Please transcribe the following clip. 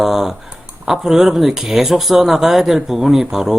앞으로 여러분들이 계속 써나가야 될 부분이 바로